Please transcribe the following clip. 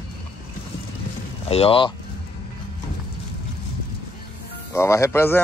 Aí, ó. Agora vai representar.